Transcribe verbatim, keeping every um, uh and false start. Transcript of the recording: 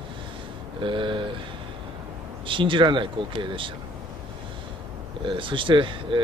えー、信じられない光景でした。えー、そして、え